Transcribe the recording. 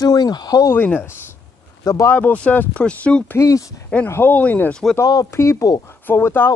Holiness. The Bible says, pursue peace and holiness with all people, for without